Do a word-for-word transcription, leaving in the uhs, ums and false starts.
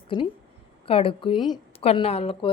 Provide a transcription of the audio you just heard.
కడుక్కుని కొన్నాళ్ళ.